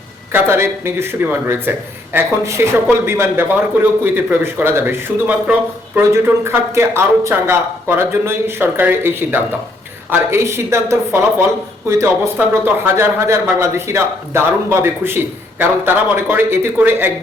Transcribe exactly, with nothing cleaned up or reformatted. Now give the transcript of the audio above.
কাতারের নিজস্ব বিমান রয়েছে। এখন সে সকল বিমান ব্যবহার করেও কুয়েতে প্রবেশ করা যাবে। শুধুমাত্র পর্যটন খাতকে আরও চাঙ্গা করার জন্যই সরকারের এই সিদ্ধান্ত। আর এই সিদ্ধান্তের ফলাফল কুয়েতে অবস্থানরত হাজার হাজার বাংলাদেশিরা দারুণভাবে খুশি, কারণ তারা মনে করে এতে করে এক।